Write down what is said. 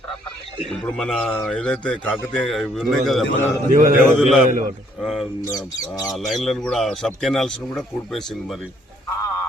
ఇప్పుడు మన ఏదైతే కాకతీయ ఇవి ఉన్నాయి కదా, మన దేవదుల లైన్లను కూడా, సబ్ కెనాల్స్ కూడా కూడిపేసింది మరి.